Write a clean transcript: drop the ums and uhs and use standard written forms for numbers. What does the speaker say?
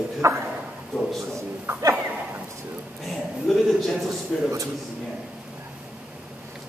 Could not throw a stone. Man, and look at the gentle spirit of Jesus again.